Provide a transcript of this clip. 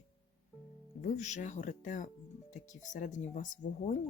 Ви вже горите, такі всередині у вас вогонь.